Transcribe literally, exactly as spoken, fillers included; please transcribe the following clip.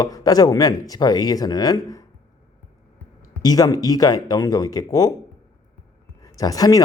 따져보면 집합 A에서는 이가 이가 나오는 경우 있겠고, 자, 삼이.